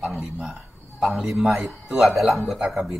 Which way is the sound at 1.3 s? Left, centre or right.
Centre.